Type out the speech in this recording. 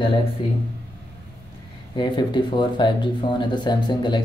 Galaxy A54 5G phone है। तो Samsung Galaxy.